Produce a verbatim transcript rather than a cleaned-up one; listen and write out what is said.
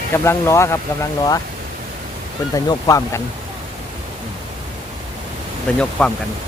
กำลังล้อครับกำลังล้อ เป็นตะยกความกัน อืม ตะยกความกัน